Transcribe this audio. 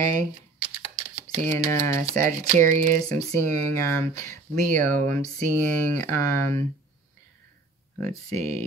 I'm seeing Sagittarius. I'm seeing Leo. I'm seeing, let's see,